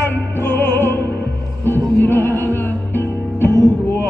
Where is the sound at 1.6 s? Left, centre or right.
Left.